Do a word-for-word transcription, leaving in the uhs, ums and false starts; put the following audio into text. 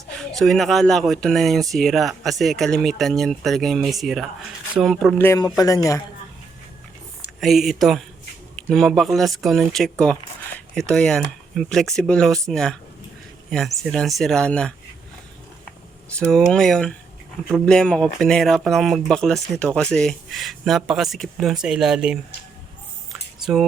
So inakala ko ito na yung sira kasi kalimitan yan talaga yung may sira. So ang problema pala niya ay ito. Nung mabaklas ko, nung check ko, ito yan, yung flexible hose niya. Yan, sirang-sira na. So ngayon, ang problema ko, pinahirapan ako magbaklas nito kasi napakasikip doon sa ilalim. So